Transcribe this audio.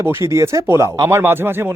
বসিয়ে দিয়েছে পোলাও। আমার মাঝে মাঝে মনে